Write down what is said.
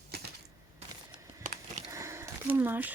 Bunlar.